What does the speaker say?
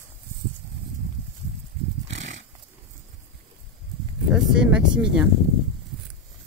Ça, c'est Maximilien.